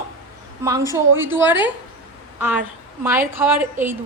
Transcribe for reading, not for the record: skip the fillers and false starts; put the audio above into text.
মাংস ওই দুয়ারে আর মায়ের খাওয়ার এই দুয়ারে।